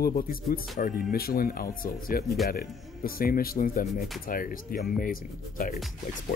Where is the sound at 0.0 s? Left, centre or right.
Left.